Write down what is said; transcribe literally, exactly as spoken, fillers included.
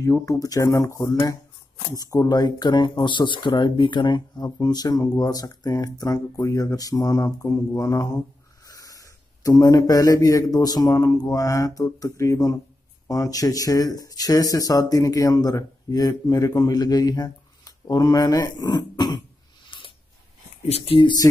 YouTube channel खोलें, उसको like करें और सब्सक्राइब भी करें। आप उनसे मंगवा सकते हैं इस तरह का कोई अगर सामान आपको मंगवाना हो तो। मैंने पहले भी एक दो सामान मंगवाया है, तो तकरीबन पाँच छः छः छः से सात दिन के अंदर ये मेरे को मिल गई है। और मैंने इसकी।